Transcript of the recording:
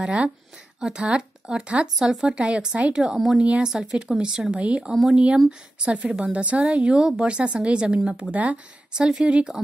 अर्थात् sulphur dioxide र ammonia सल्फेटको मिश्रण भई अमोनियम सल्फेट बन्दछ र यो वर्षासँगै जमिनमा पुग्दा सल्फ्युरिक।